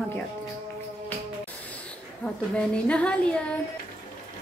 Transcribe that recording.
के आते हैं। हाँ तो मैंने नहा लिया।